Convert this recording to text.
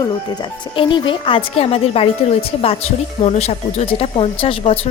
লোতে যাচ্ছে। এনিওয়ে, আজকে আমাদের বাড়িতে রয়েছে বাৎসরিক মনসা পুজো, যেটা 50 বছর।